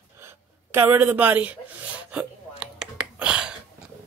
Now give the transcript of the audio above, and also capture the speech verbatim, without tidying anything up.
Got rid of the body.